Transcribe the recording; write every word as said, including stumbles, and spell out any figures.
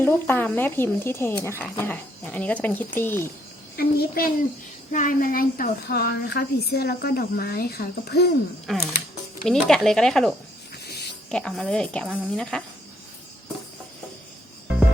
รูปตามแม่พิมพ์ที่เทนะคะเนี่ยค่ะ อย่างอันนี้ก็จะเป็นคิตตี้ อันนี้เป็นลายแมลงเต่าทองนะคะ ผีเสื้อแล้วก็ดอกไม้ค่ะ ก็ผึ้ง อ่ามินนี่แกะเลยก็ได้ค่ะลูก แกะออกมาเลย แกะวางตรงนี้นะคะ